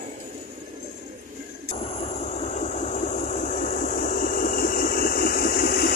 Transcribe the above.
(no speech)